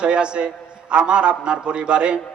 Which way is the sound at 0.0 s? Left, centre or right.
Right.